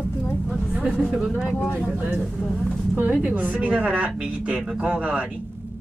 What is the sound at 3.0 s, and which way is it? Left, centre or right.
A woman's voice, right.